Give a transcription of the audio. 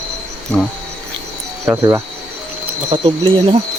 Ah. Siya, diba? Baka tuble yan ha.